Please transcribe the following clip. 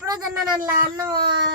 ఎప్పుడో తిన్నాను అన్నం.